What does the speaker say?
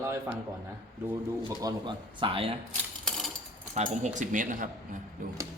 เล่าให้ฟังก่อนนะ ดูอุปกรณ์ผมก่อน สายนะ สายผม 60 เมตรนะครับนะดู